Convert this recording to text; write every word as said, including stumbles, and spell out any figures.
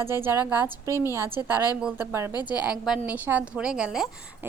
যায় যারা গাছ প্রেমী আছে তারাই বলতে পারবে যে একবার নেশা ধরে গেলে।